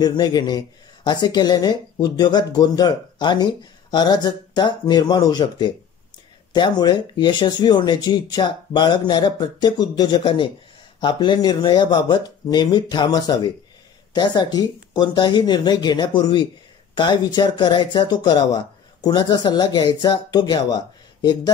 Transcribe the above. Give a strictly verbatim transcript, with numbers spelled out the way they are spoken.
निर्णय घेणे. असे केल्याने उद्योगात गोंधळ आणि अराजकता निर्माण होऊ शकते. त्यामुळे यशस्वी होण्याची इच्छा बाळगणाऱ्या प्रत्येक उद्योजकाने आपल्या निर्णयाबाबत नेहमी ठाम असावे. त्यासाठी कोणताही निर्णय घेण्यापूर्वी काय विचार करायचा तो करावा, कुणाचा सल्ला घ्यायचा तो घ्यावा. एकदा.